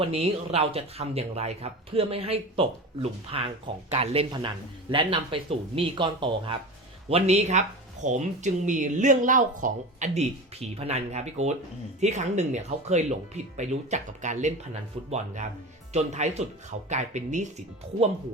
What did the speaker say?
วันนี้เราจะทำอย่างไรครับ เพื่อไม่ให้ตกหลุมพรางของการเล่นพนัน และนำไปสู่หนี้ก้อนโตครับ วันนี้ครับผมจึงมีเรื่องเล่าของอดีตผีพนันครับพี่กู๊ดที่ครั้งหนึ่งเนี่ยเขาเคยหลงผิดไปรู้จักกับการเล่นพนันฟุตบอลครับ จนท้ายสุดเขากลายเป็นหนี้สินท่วมหัว